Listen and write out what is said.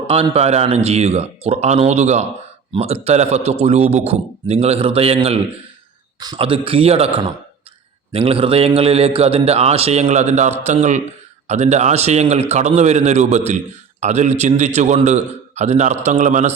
ഖുർആൻ പാരായണം ചെയ്യുക, ഖുർആൻ ഓതുക. മഅ്തലഫത്ത് ഖുലൂബുക്കും, നിങ്ങളുടെ ഹൃദയങ്ങൾ അത് കീഴടക്കണം. നിങ്ങൾ ഹൃദയങ്ങളിലേക്ക് അതിന്റെ ആശയങ്ങൾ, അതിന്റെ അർത്ഥങ്ങൾ, അതിന്റെ ആശയങ്ങൾ കടന്നു വരുന്ന രൂപത്തിൽ അതിൽ ചിന്തിച്ചുകൊണ്ട് അതിന്റെ അർത്ഥങ്ങൾ.